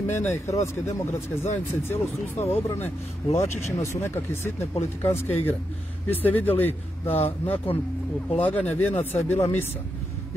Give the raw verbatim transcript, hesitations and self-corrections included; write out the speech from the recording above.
Mene i Hrvatske demokratske zajednice i cijelog sustava obrane u Lačićima su nekakve sitne politikantske igre. Vi ste vidjeli da nakon polaganja vijenaca je bila misa.